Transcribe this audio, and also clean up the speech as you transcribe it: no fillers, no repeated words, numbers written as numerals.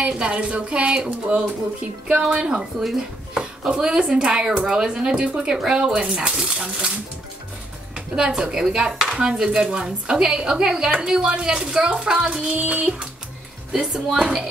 That is okay. We'll keep going. Hopefully this entire row isn't a duplicate row. Wouldn't that be something? But that's okay. We got tons of good ones. Okay, we got a new one. We got the Girl Froggie. This one